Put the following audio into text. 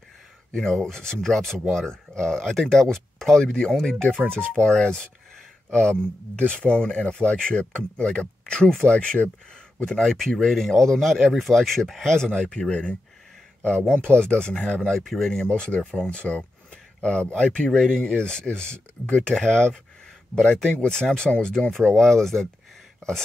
you know, some drops of water. I think that was probably the only difference as far as this phone and a flagship, like a true flagship with an IP rating, although not every flagship has an IP rating. OnePlus doesn't have an IP rating in most of their phones, so IP rating is good to have. But I think what Samsung was doing for a while is that